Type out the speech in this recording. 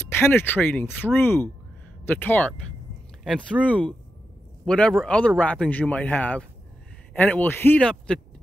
Penetrating through the tarp and through whatever other wrappings you might have, and it will heat up the